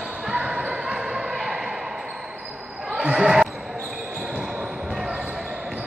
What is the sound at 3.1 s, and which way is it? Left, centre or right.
Basketball bounce, centre.